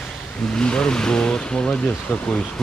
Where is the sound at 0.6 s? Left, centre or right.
Centre.